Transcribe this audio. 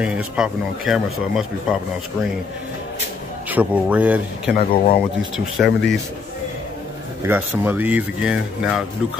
It's popping on camera, so it must be popping on screen. Triple red. Cannot go wrong with these 270s. We got some of these again. Now, new.